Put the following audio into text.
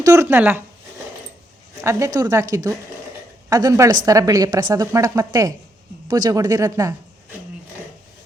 ತುರ್ದ್ನಲ್ಲ, ಅದನ್ನೇ ತುರ್ದು ಹಾಕಿದ್ದು. ಅದನ್ನು ಬಳಸ್ತಾರ ಬೆಳಿಗ್ಗೆ ಪ್ರಸಾದಕ್ಕೆ ಮಾಡಕ್ಕೆ ಮತ್ತೆ ಪೂಜೆ ಕೊಡ್ದಿರೋದನ್ನ.